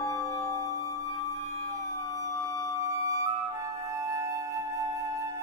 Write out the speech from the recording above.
(no speech)